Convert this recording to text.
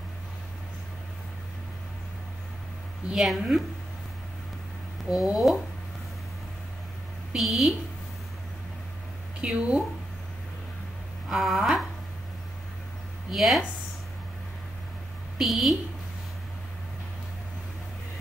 N O P Q R S T.